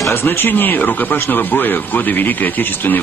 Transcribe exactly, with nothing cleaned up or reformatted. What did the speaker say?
О значении рукопашного боя в годы Великой Отечественной